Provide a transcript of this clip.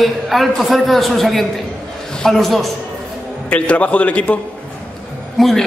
Alto cerca del sobresaliente, a los dos. ¿El trabajo del equipo? Muy bien.